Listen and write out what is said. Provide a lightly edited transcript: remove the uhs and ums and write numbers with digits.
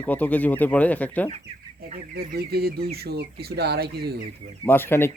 কত কেজি হতে পারে এক একটা? এক একটা 2 কেজি 200, কিছুটা 2.5 কেজি হইতে পারে। মাসখানেক।